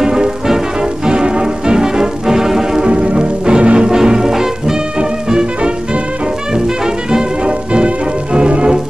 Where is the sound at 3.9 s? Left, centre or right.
Centre.